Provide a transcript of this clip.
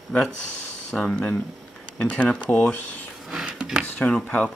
That's an antenna port, external power.